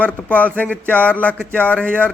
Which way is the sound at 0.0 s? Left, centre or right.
Left.